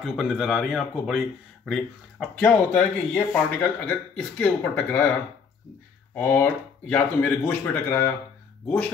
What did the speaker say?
के ऊपर नज़र आ रही हैं आपको बड़ी बड़ी। अब क्या होता है कि ये पार्टिकल अगर इसके ऊपर टकराया और या तो मेरे गोश्त पे टकराया, गोश्त।